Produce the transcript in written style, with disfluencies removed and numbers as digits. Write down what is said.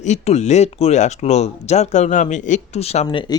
একটু লেট করে আসলো, যার কারণে আমি একটু সামনে।